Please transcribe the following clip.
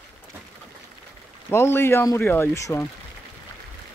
Vallahi yağmur yağıyor şu an.